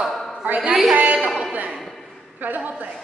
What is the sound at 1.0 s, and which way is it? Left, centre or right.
Speech, right.